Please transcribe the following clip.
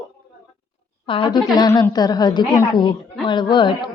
पाय धुतल्यानंतर हळदी कुंकू, मळवट.